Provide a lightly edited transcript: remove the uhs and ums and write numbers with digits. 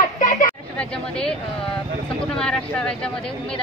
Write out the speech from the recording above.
महाराष्ट्र राज्यामध्ये, संपूर्ण महाराष्ट्र राज्यामध्ये उमेद.